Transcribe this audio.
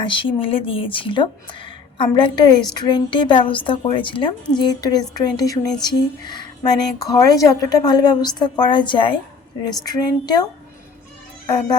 মাসি মিলে দিয়েছিল। আমরা একটা রেস্টুরেন্টেই ব্যবস্থা করেছিলাম, যেহেতু রেস্টুরেন্টে শুনেছি মানে ঘরে যতটা ভালো ব্যবস্থা করা যায় রেস্টুরেন্টেও।